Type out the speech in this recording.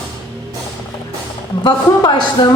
Vakum başlığımız.